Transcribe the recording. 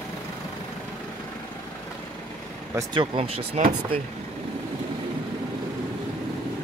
По стеклам 16.